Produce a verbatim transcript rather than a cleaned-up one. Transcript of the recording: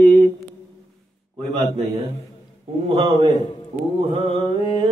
कोई बात नहीं है। उहावे उहावे।